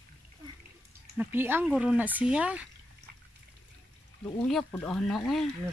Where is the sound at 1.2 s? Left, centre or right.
Centre.